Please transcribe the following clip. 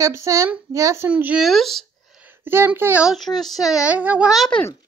Gibson. Yes, some Jews. With MK Ultra CIA. What happened?